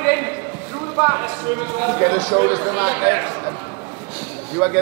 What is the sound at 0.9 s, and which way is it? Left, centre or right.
A man's voice, right.